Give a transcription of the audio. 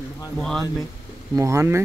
मोहान में। मोहान में।